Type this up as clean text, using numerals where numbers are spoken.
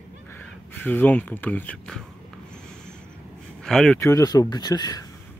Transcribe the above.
Сезон по принцип. Хайде, отивай да се обличаш.